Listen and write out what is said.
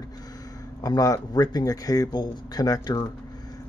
I'm not ripping a cable connector.